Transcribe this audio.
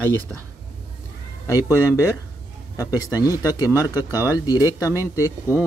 Ahí está. Ahí pueden ver la pestañita que marca cabal directamente con